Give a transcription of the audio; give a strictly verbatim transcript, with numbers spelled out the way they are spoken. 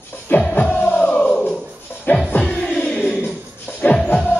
Que no! Que sí! Que no!